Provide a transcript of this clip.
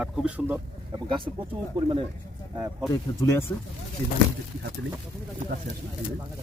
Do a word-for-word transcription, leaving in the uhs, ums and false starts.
খুবই সুন্দর এবং গাছে প্রচুর পরিমাণে আহ, ফল এখানে ঝুলে আছে। এই যে আমি যদি একটু হাতে নিই, একটু কাছে আসি, এই যে।